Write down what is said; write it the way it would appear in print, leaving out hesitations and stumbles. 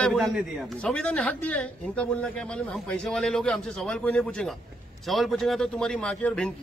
संविधान ने दिया आपने। संविधान ने हक दिया है। इनका बोलना क्या मालूम है, हम पैसे वाले लोग हैं, हमसे सवाल कोई नहीं पूछेगा। सवाल पूछेगा तो तुम्हारी माँ की और बहन की।